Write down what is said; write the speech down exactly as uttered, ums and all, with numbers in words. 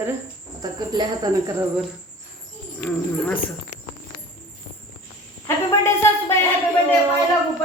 आता कुठल्या हातानं करा बरं? हम्म, असं. हॅपी बर्थडे सासूबाई, हॅपी बर्थडे. पाय लागू.